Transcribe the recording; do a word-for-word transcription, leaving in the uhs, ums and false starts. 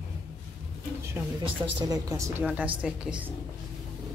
From the visitor's toilet, you can see the under staircase.